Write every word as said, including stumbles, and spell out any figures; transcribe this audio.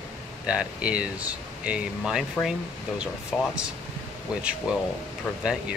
That is a mind frame. Those are thoughts which will prevent you.